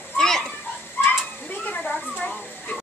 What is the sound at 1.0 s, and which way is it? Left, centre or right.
Children playing, left.